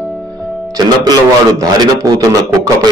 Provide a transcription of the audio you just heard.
చిన్నపిల్లవాడు దారిన పోతున్న కుక్కపై